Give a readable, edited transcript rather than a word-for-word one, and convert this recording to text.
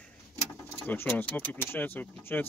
Так, что у нас кнопки включаются, выключаются.